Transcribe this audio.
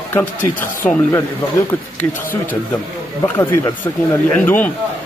كانت تيتخصوا من بعد الإطلاق ديالو كيتخصوا يتهدم، بقى فيه بعض الساكنة اللي عندهم.